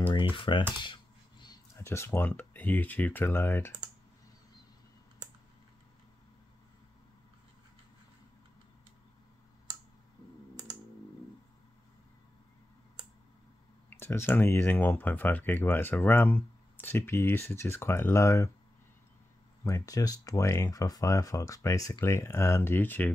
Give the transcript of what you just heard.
Refresh. I just want YouTube to load. So it's only using 1.5 gigabytes of RAM. CPU usage is quite low. We're just waiting for Firefox basically and YouTube.